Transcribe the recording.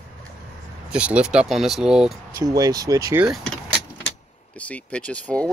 Just lift up on this little two-way switch here. The seat pitches forward.